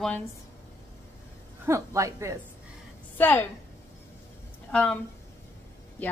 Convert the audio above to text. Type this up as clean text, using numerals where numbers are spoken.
Ones like this. So, yeah.